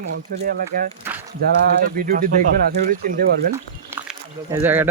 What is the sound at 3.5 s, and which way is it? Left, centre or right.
Speech, centre.